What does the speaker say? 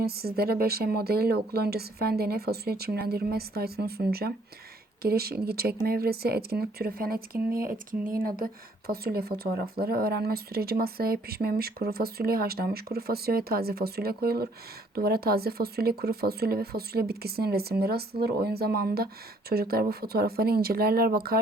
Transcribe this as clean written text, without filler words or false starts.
Sizlere 5E modeliyle okul öncesi fen deneyi fasulye çimlendirme slaytını sunacağım. Giriş, ilgi çekme evresi, etkinlik türü fen etkinliği, etkinliğin adı fasulye fotoğrafları, öğrenme süreci masaya pişmemiş kuru fasulye, haşlanmış kuru fasulye ve taze fasulye koyulur. Duvara taze fasulye, kuru fasulye ve fasulye bitkisinin resimleri asılır. Oyun zamanında çocuklar bu fotoğrafları incelerler, bakar.